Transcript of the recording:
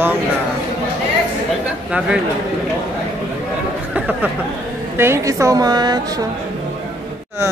Bongga. Lover. Thank you so much.